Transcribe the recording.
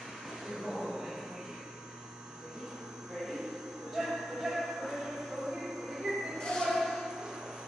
Good boy. Over here. Ready? Ready? Go jump, go jump, go jump, jump. Over here, over here. Good boy.